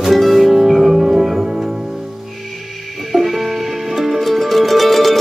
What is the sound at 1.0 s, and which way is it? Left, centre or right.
Music, centre.